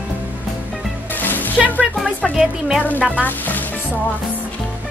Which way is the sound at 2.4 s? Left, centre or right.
Centre.